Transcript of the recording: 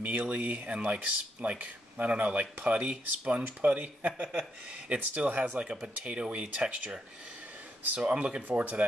Mealy and like I don't know, like putty, sponge putty. It still has like a potato-y texture. So I'm looking forward to that.